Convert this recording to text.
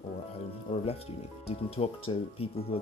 or at home or have left uni. You can talk to people who are